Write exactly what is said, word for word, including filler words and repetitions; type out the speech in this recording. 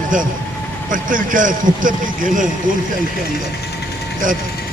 आमदार, प्रश्न विचार उत्तर घेणं दोनशे ऐंशी आमदार, त्यात.